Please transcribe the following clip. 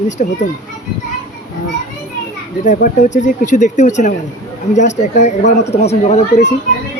জিনিসটা হতো না। আর যেটা ব্যাপারটা হচ্ছে যে কিছু দেখতে হচ্ছে না আমাদের। আমি জাস্ট একবার মাত্র তোমার সঙ্গে যোগাযোগ করেছি।